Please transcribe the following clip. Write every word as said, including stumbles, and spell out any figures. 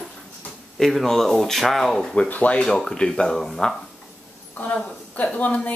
Even a little child with Play-Doh could do better than that. Gonna get the one in the.